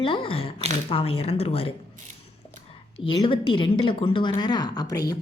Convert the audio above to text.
அவர் பாவம் இறந்துருவார். 72 கொண்டு வர்றாரா? அப்புறம்.